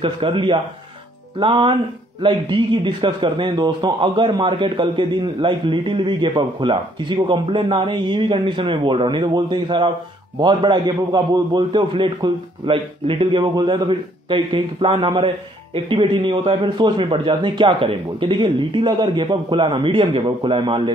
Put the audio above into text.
Discuss कर लिया। Plan like D की डिस्कस करते हैं दोस्तों। अगर मार्केट कल के दिन लाइक लिटिल भी गैप अप खुला, किसी को कंप्लेन ना रहे, ये भी कंडीशन में बोल रहा हूँ, नहीं तो बोलते हैं कि सर आप बहुत बड़ा गैप अप का बोलते हो, फ्लैट खुल like little gap up खुलता है तो फिर कहीं कहीं प्लान हमारे एक्टिवेट ही नहीं होता है, फिर सोच में पड़ जाते हैं क्या करें बोल के। देखिए लिटिल अगर गैप अप खुला ना, medium gap up खुला है मान लेते।